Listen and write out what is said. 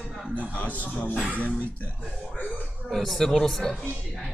なんか足がもう全部痛い。捨て殺すか。